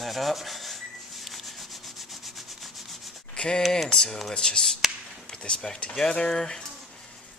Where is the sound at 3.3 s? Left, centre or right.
Left.